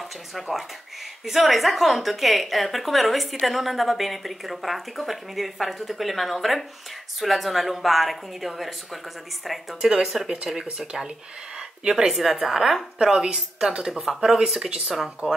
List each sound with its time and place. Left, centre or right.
0.3 s speech: centre
9.8 s a woman's voice: centre
11.5 s a sound: right
12.1 s a woman's voice: centre
14.4 s a woman's voice: right